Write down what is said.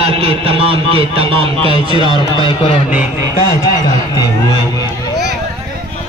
के तमाम के तमाम कैचर और बैकरों ने कैच करते हुए।